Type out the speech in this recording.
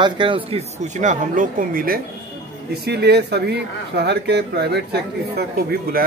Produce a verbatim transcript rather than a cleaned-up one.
करें उसकी सूचना हम लोग को मिले, इसीलिए सभी शहर के प्राइवेट चिकित्सक को भी बुलाया।